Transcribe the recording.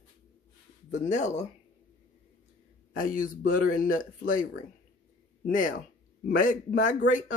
Vanilla. I use butter and nut flavoring. Now, my great